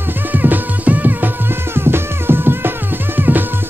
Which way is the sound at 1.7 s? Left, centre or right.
Right.